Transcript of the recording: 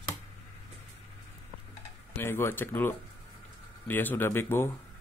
Nih gue cek dulu, dia sudah big bow.